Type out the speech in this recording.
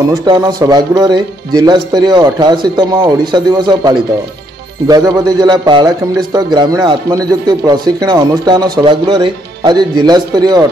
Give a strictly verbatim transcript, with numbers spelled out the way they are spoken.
ଅନୁଷ୍ଠାନ ସଭାଗୃହରେ ଜିଲ୍ଲାସ୍ତରୀୟ ଅଠାଅଶୀତମ ଓଡ଼ିଶା ଦିବସ ପାଳିତ। ଗଜପତି ଜିଲ୍ଲା ପାରଳାଖେମୁଣ୍ଡିସ୍ଥ ଗ୍ରାମୀଣ ଆତ୍ମନିଯୁକ୍ତି ପ୍ରଶିକ୍ଷଣ ଅନୁଷ୍ଠାନ ସଭାଗୃହରେ ଆଜି ଜିଲ୍ଲାସ୍ତରୀୟ।